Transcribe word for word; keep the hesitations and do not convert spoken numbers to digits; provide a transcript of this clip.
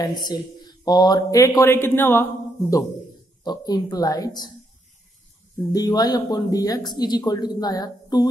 Cancel, और एक और एक कितना हुआ दो, तो implies d y upon d x is equal to कितना आया टू।